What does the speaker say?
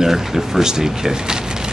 Their first aid kit.